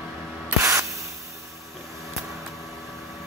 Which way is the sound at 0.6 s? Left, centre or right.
Right.